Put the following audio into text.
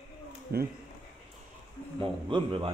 Ừ. Mổ gươm rồi.